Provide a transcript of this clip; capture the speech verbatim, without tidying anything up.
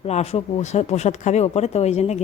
আসো, প্রসাদ প্রসাদ খাবে ওপরে, তো ওই জন্য।